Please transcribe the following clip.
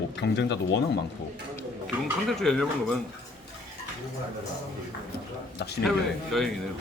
뭐 경쟁자도 워낙 많고. 기본 컨텐츠 개념은 그러면 해외 낚시 및 여행. 여행이네요.